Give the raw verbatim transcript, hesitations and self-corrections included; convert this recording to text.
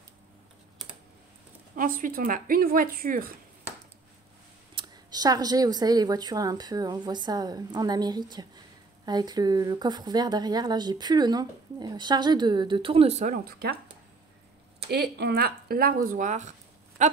Ensuite, on a une voiture chargée, vous savez, les voitures là, un peu, on voit ça en Amérique, avec le, le coffre ouvert derrière, là, j'ai plus le nom, chargé de, de tournesol en tout cas. Et on a l'arrosoir. Hop.